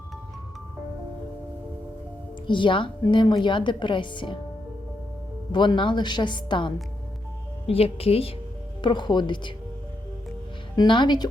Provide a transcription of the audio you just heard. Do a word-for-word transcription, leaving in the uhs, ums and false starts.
Я не моя депресія. Вона лише стан, який проходить. Навіть.